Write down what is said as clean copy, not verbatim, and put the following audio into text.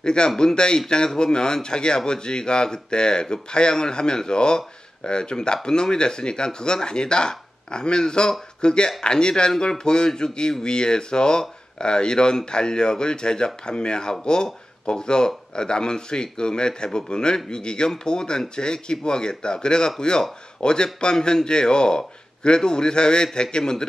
그러니까 문다혜 입장에서 보면 자기 아버지가 그때 그 파양을 하면서 좀 나쁜 놈이 됐으니까 그건 아니다 하면서 그게 아니라는 걸 보여주기 위해서 이런 달력을 제작 판매하고 거기서 남은 수익금의 대부분을 유기견 보호단체에 기부하겠다. 그래갖고요, 어젯밤 현재요, 그래도 우리 사회의 대개분들은